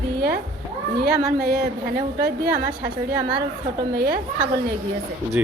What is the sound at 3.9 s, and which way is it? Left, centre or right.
Speech, right.